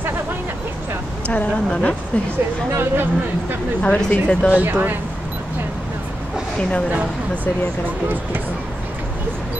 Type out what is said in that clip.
Está grabando, ¿no? Sí. A ver si hice todo el tour y no grabo, no sería característico.